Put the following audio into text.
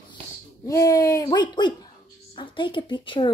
Yay! Wait, wait. I'll take a picture.